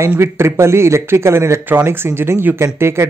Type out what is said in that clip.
With Triple E, Electrical and Electronics Engineering, you can take